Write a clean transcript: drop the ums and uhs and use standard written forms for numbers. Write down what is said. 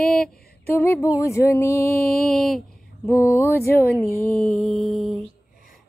তুমি বুঝনি, বুঝনি।